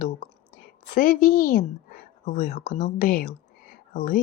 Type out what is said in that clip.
Це він. Вигукнув Дейл.